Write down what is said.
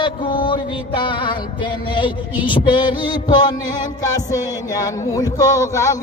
گور ویتان تینی اشپیری پونین کاسینیان ملکو۔